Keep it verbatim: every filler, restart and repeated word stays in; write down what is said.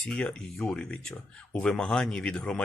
Юрійовича у вимаганні від громадян.